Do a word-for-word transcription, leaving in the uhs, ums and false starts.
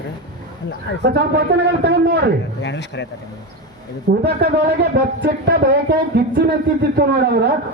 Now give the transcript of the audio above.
ಒಂದ್ ಸ್ವಲ್ಪ ವಚನಗಳು ತಗೊಂಡು ನೋಡ್ರಿ. ಎರಡು ನಿಮಿಷ ಕರೆಯತ್ತೆ. ಉದಕದೊಳಗೆ ಬಚ್ಚಿಟ್ಟ ಬಯಕೆ ಕಿಚ್ಚಿನಂತಿದ್ದಿತ್ತು ನೋಡವ್ರ.